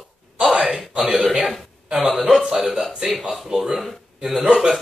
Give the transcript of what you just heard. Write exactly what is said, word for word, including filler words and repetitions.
I, on the other hand, am on the north side of that same hospital room, in the northwest.